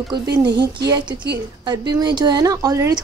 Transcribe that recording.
बिल्कुल भी नहीं किया, क्योंकि अरबी में जो है ना ऑलरेडी।